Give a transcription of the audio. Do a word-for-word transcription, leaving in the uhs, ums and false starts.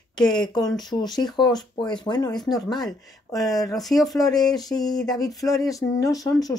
Que con sus hijos, pues bueno, es normal. Eh, Rocío Flores y David Flores no son sus